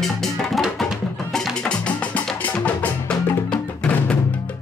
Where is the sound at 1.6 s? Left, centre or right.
Left.